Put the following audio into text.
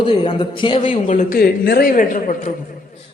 அந்த தேவை உங்களுக்கு நிறைவேற்றப்பட்டிருக்கும்.